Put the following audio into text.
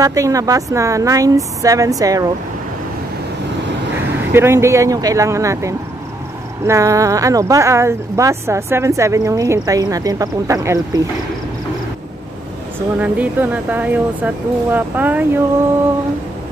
Parating na bus na 970. Pero hindi yan yung kailangan natin. Na ano, bus 77 yung hihintayin natin papuntang LP. So nandito na tayo sa Toa Payoh.